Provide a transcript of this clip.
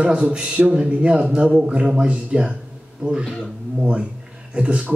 Сразу все на меня одного громоздя. Боже мой, это сколько.